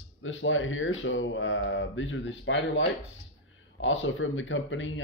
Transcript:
This light here, so these are the Spiderlites, also from the company.